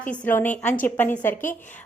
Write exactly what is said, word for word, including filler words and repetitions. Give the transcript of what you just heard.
ఆఫీస్లోనే అని చెప్పనేసరికి.